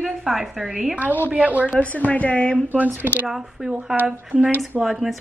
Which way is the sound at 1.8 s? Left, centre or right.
Left.